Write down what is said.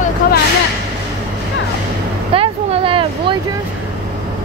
Come on, that. That's one of the Voyagers.